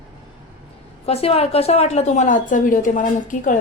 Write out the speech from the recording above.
कसा वाटला तुम्हाला आजचा व्हिडिओ ते मला नक्की कळवा.